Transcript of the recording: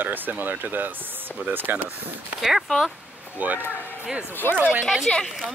That are similar to this, with this kind of Careful. Wood. It is whirlwind.